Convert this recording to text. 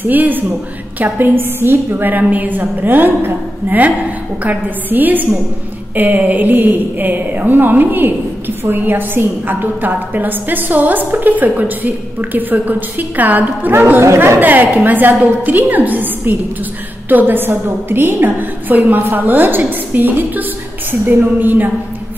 Que a princípio era a mesa branca, né? O kardecismo, ele é um nome que foi assim adotado pelas pessoas porque foi codificado por Allan Kardec, mas é a doutrina dos espíritos. Toda essa doutrina foi uma falante de espíritos que se denomina